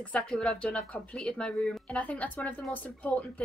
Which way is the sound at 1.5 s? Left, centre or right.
Centre.